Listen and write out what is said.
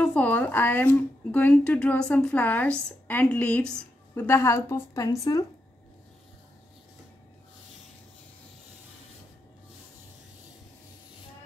Of all, I am going to draw some flowers and leaves with the help of pencil.